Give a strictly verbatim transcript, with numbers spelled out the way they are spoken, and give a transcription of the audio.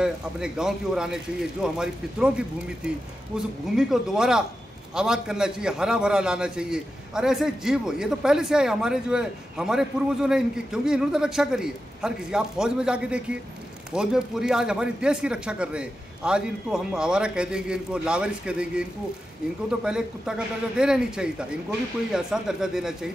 अपने गांव की ओर आने चाहिए। जो हमारी पितरों की भूमि थी उस भूमि को दोबारा आबाद करना चाहिए, हरा भरा लाना चाहिए। और ऐसे जीव ये तो पहले से आए हमारे जो है हमारे पूर्वजों ने इनकी, क्योंकि इन्होंने तो रक्षा करी है हर किसी। आप फौज में जाके देखिए, फौज में पूरी आज हमारी देश की रक्षा कर रहे हैं। आज इनको हम आवारा कह देंगे, इनको लावारिस कह देंगे, इनको इनको तो पहले कुत्ता का दर्जा देना नहीं चाहिए था, इनको भी कोई ऐसा दर्जा देना चाहिए।